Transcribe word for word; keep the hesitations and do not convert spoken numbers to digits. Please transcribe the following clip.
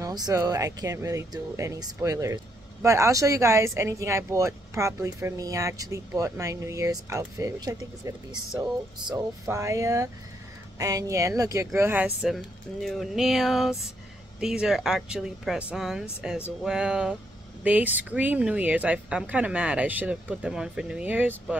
So I can't really do any spoilers. But I'll show you guys anything I bought probably for me. I actually bought my New Year's outfit, which I think is gonna be so, so fire. And yeah, look, your girl has some new nails. These are actually press-ons as well. They scream New Year's. I, I'm kinda mad. I should have put them on for New Year's, but